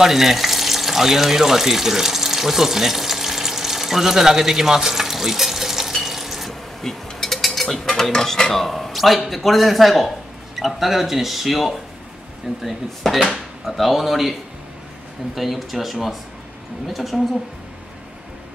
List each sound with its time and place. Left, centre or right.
0.0 s water: centre
6.8 s a sound: centre
7.9 s speech: centre
15.3 s speech: centre